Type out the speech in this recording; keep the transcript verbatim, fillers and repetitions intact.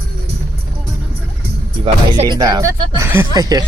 ಇವಾಗ ಇಲ್ಲಿಂದ.